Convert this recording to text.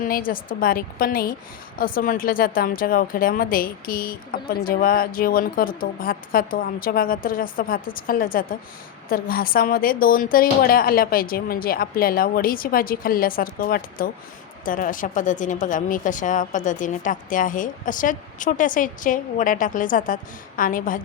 नाही, जास्त बारीक पण नाही. असं म्हटलं जातं आमच्या गावखेड्यामध्ये की आपण जेव्हा जेवण करतो, भात खातो, आमच्या भागात तर जास्त भातच खाल्लं जातं, तर घासामध्ये दोन तरी वड्या आल्या पाहिजे, म्हणजे आपल्याला वडीची भाजी खाल्ल्यासारखं वाटतं. तर अशा पद्धतीने बघा मी कशा पद्धतीने टाकते आहे. अशा छोट्या साईजचे वड्या टाकले जातात आणि भाजी.